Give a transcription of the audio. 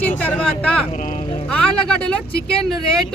తర్వాత ఆళ్లగడ్డలో chicken rate.